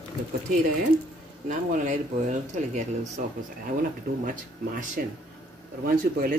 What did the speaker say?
The potato in. Now I'm going to let it boil till it gets a little soft. I won't have to do much mashing. But once you boil it,